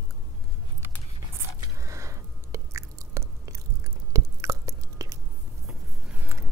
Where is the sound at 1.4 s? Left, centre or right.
Right.